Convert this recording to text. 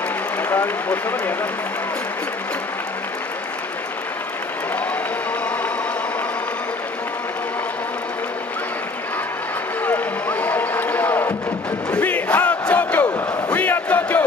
We are Tokyo! We are Tokyo!